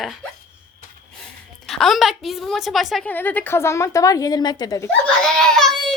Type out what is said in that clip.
Ama bak biz bu maça başlarken ne dedik? Kazanmak da var, yenilmek de dedik.